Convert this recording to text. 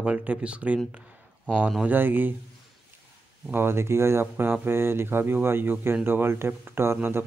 Double tap screen on हो जाएगी। और देखिए गाइस, आपको यहाँ पे लिखा भी होगा you can double tap to turn the।